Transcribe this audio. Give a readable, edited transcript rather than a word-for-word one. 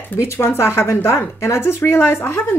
Which ones I haven't done. And I just realized I haven't